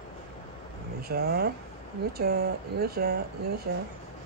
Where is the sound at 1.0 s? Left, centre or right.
Right.